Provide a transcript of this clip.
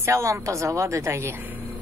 Ся лампа завади дає.